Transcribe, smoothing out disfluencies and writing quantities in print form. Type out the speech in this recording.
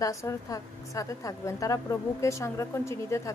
দাসের সাথে থাকবেন। তারা প্রভুকে সংরক্ষণ চিনিতে।